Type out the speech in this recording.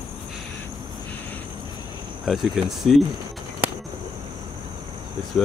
As you can see, it's very